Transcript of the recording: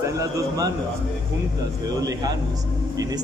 Está en las dos manos, juntas, dedos lejanos, en